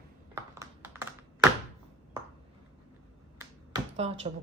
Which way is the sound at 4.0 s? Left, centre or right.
Centre.